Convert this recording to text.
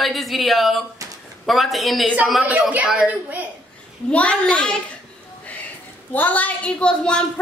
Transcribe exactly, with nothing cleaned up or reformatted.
This video. We're about to end this. My mouth is So what do you get on fire. when you win? One like, one like equals one.